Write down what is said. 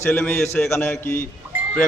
ছেলে মেয়ে এসে এখানে কি প্রেম।